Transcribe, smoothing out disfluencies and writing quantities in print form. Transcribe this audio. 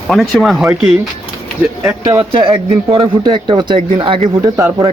অনেক সময় হয় কি যে একটা বাচ্চা একদিন পরে ফুটে, একটা বাচ্চা একদিন আগে ফুটে, তারপর।